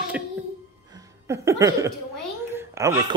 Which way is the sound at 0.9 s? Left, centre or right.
Centre.